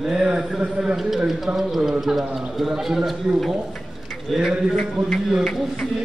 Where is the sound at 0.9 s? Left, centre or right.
Centre.